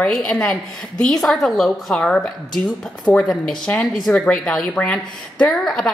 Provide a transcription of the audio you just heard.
And then these are the low carb dupe for the Mission. These are the Great Value brand. They're about